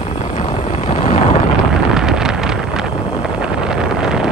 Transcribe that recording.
(no speech)